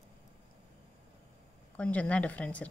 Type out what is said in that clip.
கொஞ்சம் தான் டிஃப்ரென்ஸ் இருக்குது.